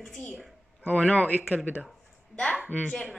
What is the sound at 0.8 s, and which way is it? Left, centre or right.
Speech, left.